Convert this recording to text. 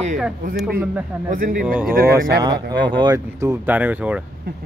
उस दिन भी ओहो, तू बताने को छोड़।